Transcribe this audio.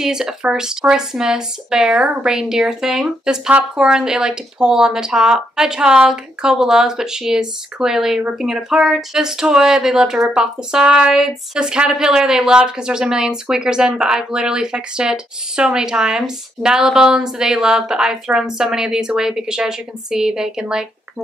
First Christmas bear reindeer thing. This popcorn they like to pull on the top. Hedgehog, Koba loves, but she is clearly ripping it apart. This toy they love to rip off the sides. This caterpillar they loved because there's a million squeakers in, but I've literally fixed it so many times. Nylabones they love, but I've thrown so many of these away because as you can see, they can like